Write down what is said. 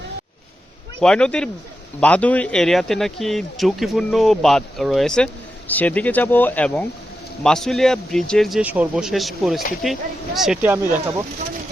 খোয়াই নদীর বাদুই এরিয়াতে নাকি ঝুঁকিপূর্ণ বাঁধ রয়েছে, সেদিকে যাব এবং মাসুলিয়া ব্রিজের যে সর্বশেষ পরিস্থিতি সেটি আমি দেখাবো।